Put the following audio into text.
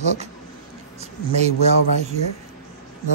Hook. It's made well right here.